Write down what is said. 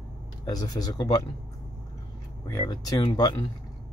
As a physical button. We have a tune button.